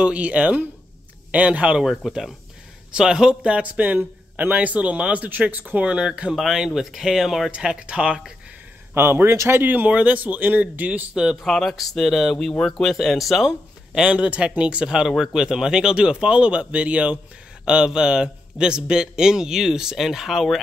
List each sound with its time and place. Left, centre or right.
0.0 s speech: right
1.8 s a man's voice: centre
6.3 s speech: centre
7.5 s a man's voice: centre
8.9 s a man's voice: right
11.4 s speech: centre
13.5 s a man's voice: centre